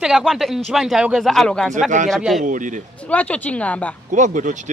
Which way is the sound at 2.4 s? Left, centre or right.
Right.